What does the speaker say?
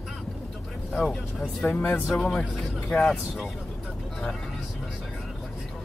Oh, stai in mezzo come che cazzo.